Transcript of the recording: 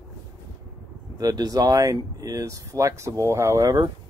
The design is flexible, however.